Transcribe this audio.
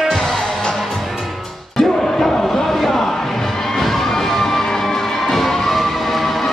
Do it, go, dot the I.